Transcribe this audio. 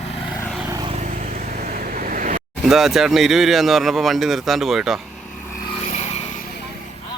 എന്താ ചേട്ടന് 20 രൂപ എന്ന് പറഞ്ഞപ്പോൾ വണ്ടി നിർത്താണ്ട് പോയിട്ടോ.